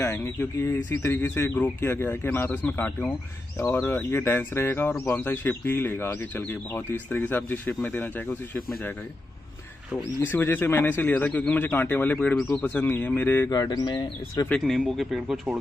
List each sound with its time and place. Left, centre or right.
0.1 s speech: left
10.2 s speech: left
13.5 s speech: left
14.6 s speech: centre